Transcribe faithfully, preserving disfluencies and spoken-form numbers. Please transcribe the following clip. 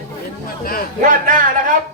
งวดหน้านะครับ